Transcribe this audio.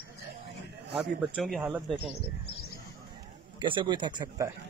आप ये बच्चों की हालत देखें, ये देखें कैसे कोई थक सकता है।